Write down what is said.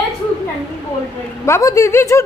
झूठ नहीं बोल रही हूँ। बाबू दीदी झूठ।